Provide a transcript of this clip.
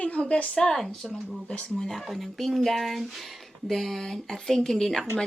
Hugasan. So, maghugas muna ako ng pinggan. Then, I think hindi na ako.